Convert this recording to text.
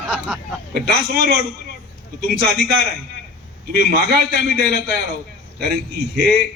Transformer वाढू, तो तुमचा अधिकार आहे. तुम्ही मागाल ते आम्ही द्यायला तयार आहोत, कारण की हे.